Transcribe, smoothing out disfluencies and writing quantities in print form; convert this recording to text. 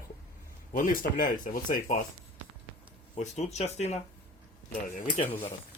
Вони вставляються в оцей паз. Ось тут частина. Давайте я витягну зараз.